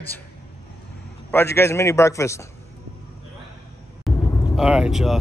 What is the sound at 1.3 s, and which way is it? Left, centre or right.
A man's voice, centre.